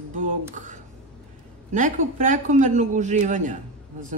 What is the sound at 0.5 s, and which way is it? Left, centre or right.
A man's voice, right.